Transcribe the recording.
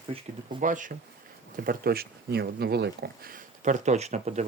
Штучки не побачив. Тепер точно. Ні, одну велику. Тепер точно подивився.